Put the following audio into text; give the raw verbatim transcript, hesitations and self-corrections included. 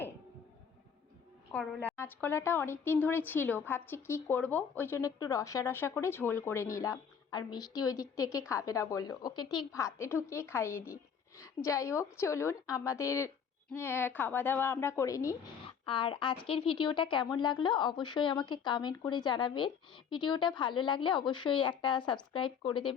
করলা কাঁচকলাটা অনেক দিন ধরে ছিল, ভাবছি কি করব, ওই জন্য একটু রসা রসা করে ঝোল করে নিলাম। আর মিষ্টি ওই দিক থেকে খাবে না বললো, ওকে ঠিক ভাতে ঢুকিয়ে খাইয়ে দিই। যাই হোক, চলুন আমাদের খাওয়া দাওয়া আমরা করে নিই। আর আজকের ভিডিওটা কেমন লাগলো অবশ্যই আমাকে কমেন্ট করে জানাবেন। ভিডিওটা ভালো লাগলে অবশ্যই একটা সাবস্ক্রাইব করে দেবেন।